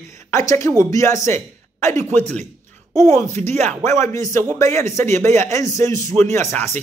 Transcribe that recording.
Akyɛke wɔ biara sɛ adequately wowɔ mfidie a wɔayɛ wadwene sɛ wobɛyɛ no sɛdeɛ ɛbɛyɛ a ɛnsɛ nsuo ne asase.